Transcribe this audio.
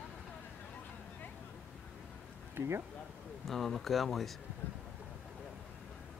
¿Pilló? No, nos quedamos, dice.